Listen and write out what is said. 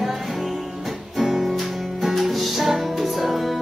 ฉัน